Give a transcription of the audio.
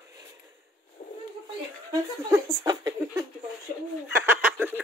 Ano sa paya? Sa paya. Siya, oh.